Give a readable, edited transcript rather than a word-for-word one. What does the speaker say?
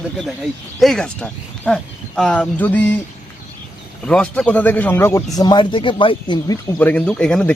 দেখাই এই গাছটা। হ্যাঁ, যদি রসটা কোথা থেকে সংগ্রহ করতেছে, মাটি থেকে প্রায় 3 ফিট উপরে কিন্তু এখানে।